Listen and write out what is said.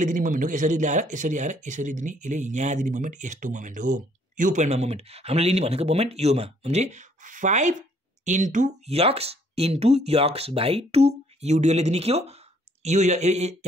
दिने मोमेन्ट हो। यसरी ल्याएर, यसरी आएर, यसरी दिने। यसले यहाँ दिने मोमेन्ट यस्तो मोमेन्ट हो। यो पोइन्टमा मोमेन्ट हामीले लिने भनेको मोमेन्ट योमा भनेपछि 5 into X into X by 2। युडिएलले दिने के हो? यो।